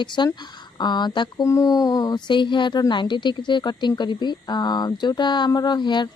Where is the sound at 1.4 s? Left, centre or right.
Left.